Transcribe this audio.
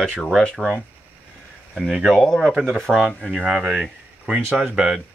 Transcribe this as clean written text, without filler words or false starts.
That's your restroom. And you go all the way up into the front and you have a queen size bed.